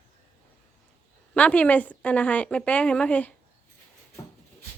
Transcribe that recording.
มาพี่แม่อันนะให้แม่แป้งให้มาพี่